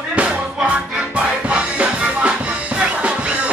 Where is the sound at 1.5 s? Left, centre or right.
Centre.